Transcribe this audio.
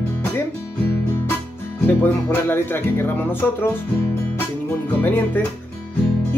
Bien, le podemos poner la letra que queramos nosotros, sin ningún inconveniente.